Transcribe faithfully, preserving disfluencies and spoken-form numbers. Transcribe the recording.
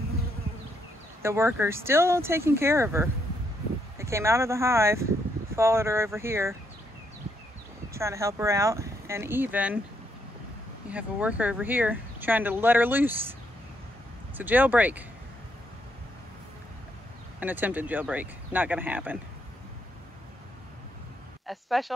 The worker's still taking care of her. They came out of the hive, followed her over here, trying to help her out, and even you have a worker over here trying to let her loose. It's a jailbreak. An attempted jailbreak. Not gonna happen. A special